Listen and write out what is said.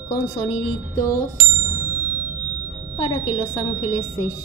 con soniditos para que los ángeles se